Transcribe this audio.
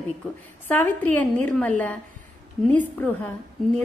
ಸಾವಿತ್ರಿಯ ನಿರ್ಮಲ, ನಿಸ್ಪೃಹ.